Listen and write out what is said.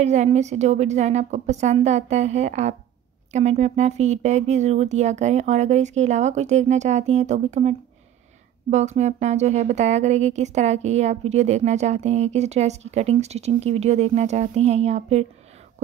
Design में से जो भी डिज़ाइन आपको पसंद आता है आप कमेंट में अपना फीडबैक भी ज़रूर दिया करें। और अगर इसके अलावा कुछ देखना चाहती हैं तो भी कमेंट बॉक्स में अपना जो है बताया करें कि किस तरह की आप वीडियो देखना चाहते हैं, किस ड्रेस की कटिंग स्टिचिंग की वीडियो देखना चाहते हैं या फिर।